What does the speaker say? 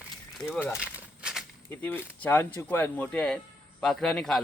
हे बघा किती छान चिकू आहेत, मोठे आहेत, पाखराने खाल्ले.